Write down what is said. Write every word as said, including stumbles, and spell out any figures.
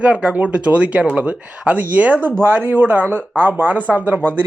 അങ്ങോട്ട് ചോദിക്കാനുള്ളത്, അത് ഏത് ഭാര്യയോടാണ് ആ മാനസാന്തരം വന്നിരിക്കുന്നത്?